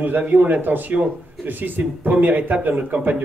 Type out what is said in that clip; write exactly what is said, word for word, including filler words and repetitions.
Nous avions l'intention, ceci c'est une première étape dans notre campagne de